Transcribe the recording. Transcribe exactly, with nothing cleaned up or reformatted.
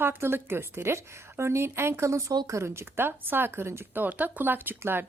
Farklılık gösterir. Örneğin en kalın sol karıncıkta, sağ karıncıkta orta, kulakçıklarda.